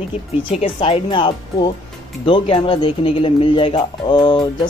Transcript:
कि पीछे के साइड में आपको दो कैमरा देखने के लिए मिल जाएगा। और जस्ट।